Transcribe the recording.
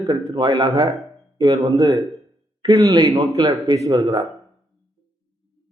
கருத்தின் வாயிலாக இவர் கீழ்நிலை நோக்கில் பேசி வருகிறார்.